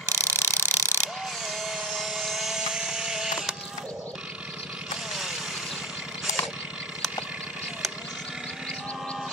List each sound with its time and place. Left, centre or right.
0.1 s mechanisms: right
1.4 s vehicle: centre
2.0 s mechanisms: centre
5.1 s vehicle: centre